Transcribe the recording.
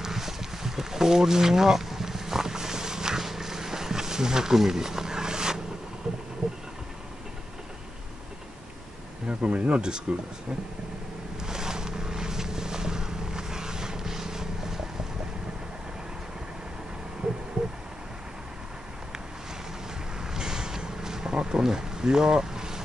後輪は200ミリ。200ミリのディスクですね。あとね、リア。